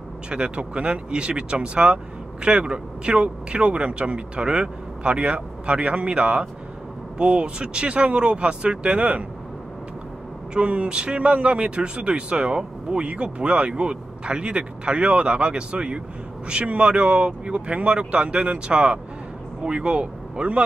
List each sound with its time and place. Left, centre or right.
0.3 s a man's voice: right
10.5 s a man's voice: right